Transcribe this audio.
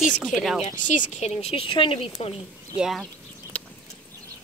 She's kidding. She's kidding. She's trying to be funny. Yeah.